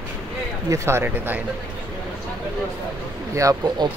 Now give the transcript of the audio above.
ये सारे डिज़ाइन है। ये आपको।